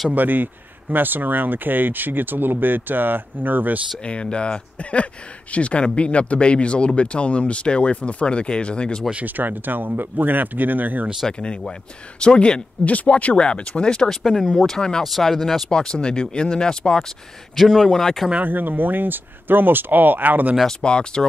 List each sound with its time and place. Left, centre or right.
0.1 s speech: right
4.0 s speech: left
9.2 s speech: right
12.4 s speech: left
12.8 s speech: left
13.1 s speech: left
14.2 s speech: centre
14.8 s speech: left
17.6 s speech: centre
18.4 s speech: right
20.8 s speech: left